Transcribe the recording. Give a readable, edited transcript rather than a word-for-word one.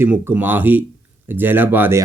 മുക്ക് മാഹി ജലപാത.